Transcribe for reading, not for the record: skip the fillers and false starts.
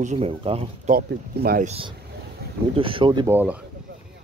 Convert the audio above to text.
Uso mesmo, carro top demais. Muito show de bola.